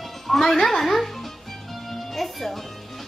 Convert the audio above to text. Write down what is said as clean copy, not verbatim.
No hay nada, ¿no? Eso.